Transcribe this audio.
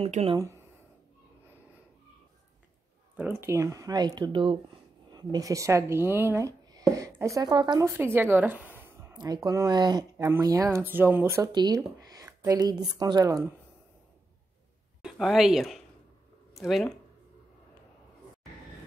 Muito não. Prontinho. Aí, tudo bem fechadinho, né? Aí você vai colocar no freezer agora. Aí quando é amanhã, antes do almoço, eu tiro pra ele ir descongelando. Aí, ó. Tá vendo?